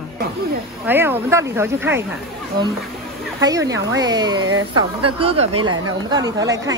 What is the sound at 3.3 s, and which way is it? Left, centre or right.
Speech, centre.